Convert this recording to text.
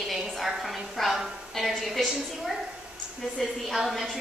Savings are coming from energy efficiency work. This is the elementary